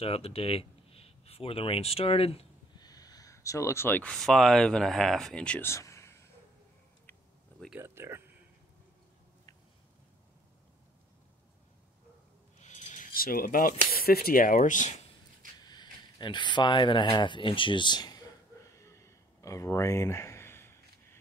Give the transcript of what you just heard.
Out the day before the rain started. So it looks like 5.5 inches that we got there. So about 50 hours and 5.5 inches of rain.